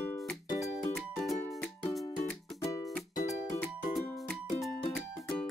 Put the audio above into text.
(no speech)